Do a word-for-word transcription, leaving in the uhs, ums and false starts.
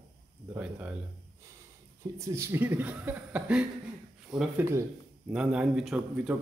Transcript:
Drei Teile. Jetzt ist schwierig. Oder Viertel. Nein, nein, we talk, we talk.